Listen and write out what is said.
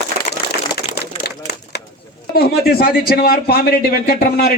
బహుమతి సాధించిన వారు పామిరెడ్డి వెంకటరమణారెడ్డి.